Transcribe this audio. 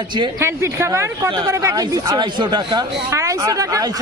Hand feed খাবার কত করে প্যাকেট দিচ্ছ? 250 টাকা। 250 টাকা।